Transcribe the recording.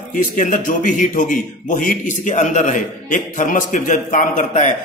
कि इसके अंदर जो भी हीट होगी वो हीट इसके अंदर रहे, एक थर्मस के जब काम करता है।